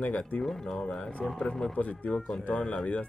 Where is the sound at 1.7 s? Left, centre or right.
Left.